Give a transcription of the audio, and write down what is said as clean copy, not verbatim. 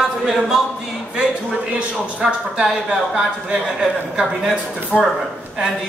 Met een man die weet hoe het is om straks partijen bij elkaar te brengen en een kabinet te vormen. En die